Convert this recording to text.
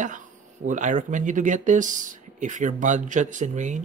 Would I recommend you to get this if your budget is in range?